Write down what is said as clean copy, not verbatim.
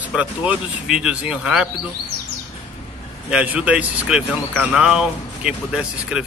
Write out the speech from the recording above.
Para todos, videozinho rápido. Me ajuda aí se inscrevendo no canal. Quem puder se inscrever.